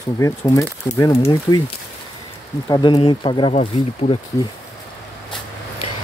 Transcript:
Chovendo muito e não tá dando muito para gravar vídeo por aqui.